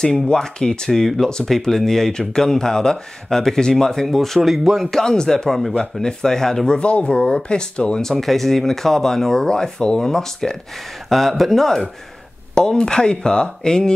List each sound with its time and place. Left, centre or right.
0.0 s speech: centre
4.0 s speech: centre
5.0 s speech: centre
6.7 s speech: left
8.0 s speech: centre
12.5 s speech: centre